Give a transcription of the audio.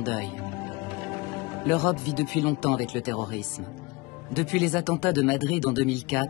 Deuil. L'Europe vit depuis longtemps avec le terrorisme. Depuis les attentats de Madrid en 2004,